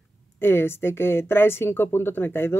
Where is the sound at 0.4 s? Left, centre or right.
Left.